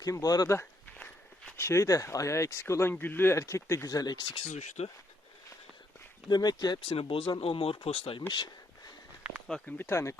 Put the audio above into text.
Bu arada şey de ayağı eksik olan güllü erkek de güzel eksiksiz uçtu. Demek ki hepsini bozan o mor postaymış. Bakın bir tane.